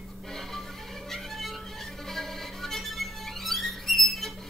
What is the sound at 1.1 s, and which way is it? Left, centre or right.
Music, centre.